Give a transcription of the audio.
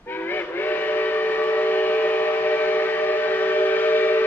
(no speech)